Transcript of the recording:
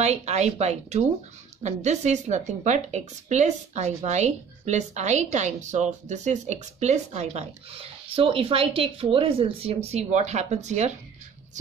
I by 2, and this is nothing but x plus iy plus I times of this is x plus iy. So if I take 4 as LCM, see what happens here.